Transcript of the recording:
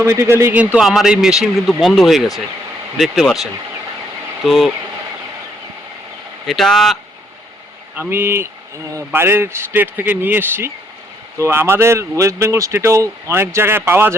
Automatically কিন্তু আমার এই মেশিন কিন্তু বন্ধ হয়ে গেছে, দেখতে পাচ্ছেন। তো এটা আমি বাইরের স্টেট থেকে নিয়ে এসেছি। তো আমাদের ওয়েস্ট বেঙ্গল স্টেটেও অনেক জায়গায় পাওয়া যায়।